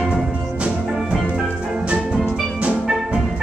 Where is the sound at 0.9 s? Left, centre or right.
Centre.